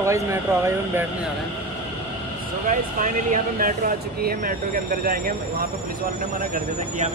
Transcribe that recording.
Guys metro आ गई, हम बैठने जा रहे हैं। So guys finally यहाँ पे मेट्रो आ चुकी है, मेट्रो के अंदर जाएंगे। वहाँ पे पुलिस वालों ने मना कर दिया था कि यहाँ।